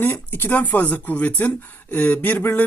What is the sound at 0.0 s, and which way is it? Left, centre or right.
Speech, left.